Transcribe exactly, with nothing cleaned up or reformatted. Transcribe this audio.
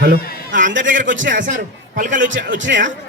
Hello, ఆ, అందరి దగ్గరకు వచ్చినాయా సార్? పలకలు వచ్చి వచ్చినాయా?